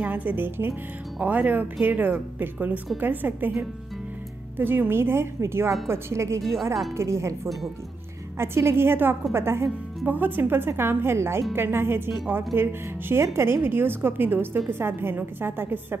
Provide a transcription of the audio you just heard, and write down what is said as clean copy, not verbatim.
यहाँ से देख लें और फिर बिल्कुल उसको कर सकते हैं। तो जी उम्मीद है वीडियो आपको अच्छी लगेगी और आपके लिए हेल्पफुल होगी। अच्छी लगी है तो आपको पता है बहुत सिंपल सा काम है, लाइक करना है जी, और फिर शेयर करें वीडियोस को अपने दोस्तों के साथ, बहनों के साथ, ताकि सब।